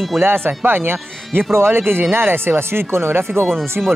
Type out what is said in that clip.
Vinculadas a España, y es probable que llenara ese vacío iconográfico con un símbolo.